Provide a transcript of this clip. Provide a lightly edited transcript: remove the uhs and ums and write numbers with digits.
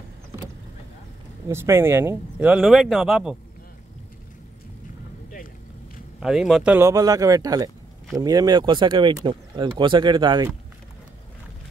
ఉసిపోయింది కానీ ఇదివల్ల నువ్వు పెట్టినావా బాపు? అది మొత్తం లోపల దాకా పెట్టాలి. నువ్వు మీద మీద కొసక పెట్టినావు, అది కొసకెడితే ఆగాయి.